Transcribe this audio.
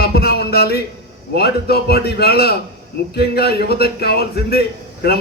తపన ఉండాలి. వాటితో పాటు ఈవేళ ముఖ్యంగా యువతకు కావాల్సింది.